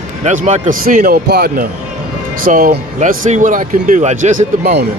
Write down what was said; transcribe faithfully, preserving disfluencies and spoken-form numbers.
That's my casino partner. So let's see what I can do. I just hit the bonus.